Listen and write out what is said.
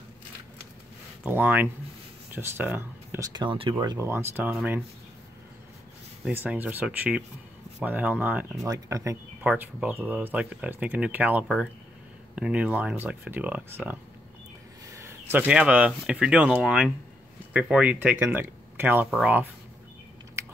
The line, just killing two birds with one stone. I mean, these things are so cheap. Why the hell not? And like, I think parts for both of those, like I think a new caliper and a new line was like 50 bucks. So if you're doing the line, before you take in the caliper off,